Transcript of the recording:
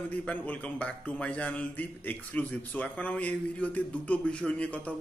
Deep and welcome back to my channel Deep Exclusive. So এখন আমি এই ভিডিওতে দুটো বিষয় নিয়ে কথা।